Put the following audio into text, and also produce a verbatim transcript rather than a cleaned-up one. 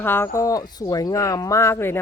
คะก็สวยงามมากเลยนะ